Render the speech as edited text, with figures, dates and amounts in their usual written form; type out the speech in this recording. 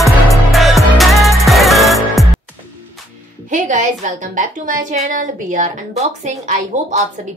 Hey guys, welcome back to my channel BR Unboxing. I hope आप सभी